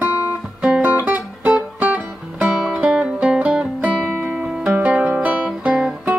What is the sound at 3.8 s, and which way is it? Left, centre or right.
Music, right.